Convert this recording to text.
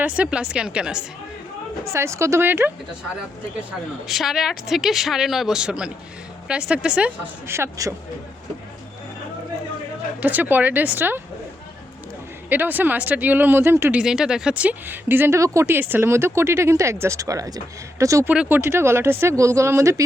আছে, plus can can আছে। Size কত ভাই এটা? এটা 8.5 থেকে 9.5। 8.5 থেকে 9.5 বছর, মানে প্রাইস থাকতেছে 700। এটা হচ্ছে পরের ড্রেসটা। এটা হচ্ছে মাস্টার্ড ইয়েলোর মধ্যে। আমি একটু ডিজাইনটা দেখাচ্ছি। ডিজাইনটা হবে কোটি স্টাইলের মধ্যে, কোটিটা কিন্তু অ্যাডজাস্ট করা আছে। এটা হচ্ছে উপরে কোটিটা, গলাটা হচ্ছে গোল গলার মধ্যে।